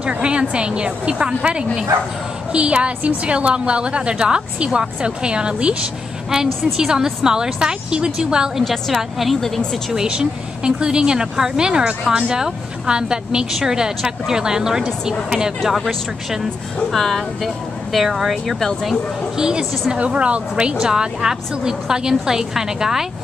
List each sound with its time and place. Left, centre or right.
0.0 s a woman's voice: right
6.8 s a woman's voice: centre
8.6 s a woman's voice: centre
9.9 s a woman's voice: centre
15.6 s a woman's voice: centre
19.3 s a woman's voice: centre